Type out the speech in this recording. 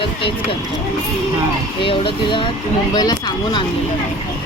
तेच करतो. हे एवढं तिला मुंबईला सांगून आणलेलं.